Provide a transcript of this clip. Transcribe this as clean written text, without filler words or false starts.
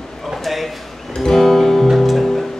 Okay.